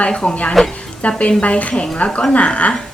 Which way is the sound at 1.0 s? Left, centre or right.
Left.